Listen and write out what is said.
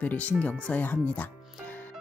특별히 신경 써야 합니다.